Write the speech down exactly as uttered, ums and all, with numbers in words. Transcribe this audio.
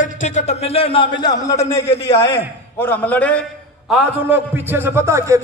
Ticket मिले ना मिले, हम लड़ने के लिए आए और हम लड़े। आज वो लोग पीछे से पता के।